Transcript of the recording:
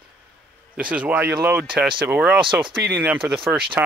This is why you load test it, but we're also feeding them for the first time.